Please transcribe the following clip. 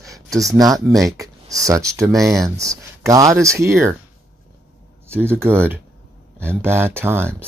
does not make such demands. God is here through the good and bad times.